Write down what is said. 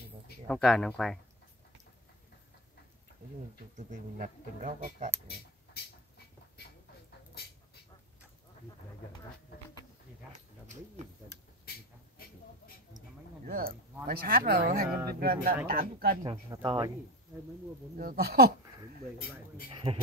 Không cần, không quay. Mình từ từ mình lật từng góc góc cạnh. Quay sát vào thành con vịt 80 cân. Nó to chứ. Nó to.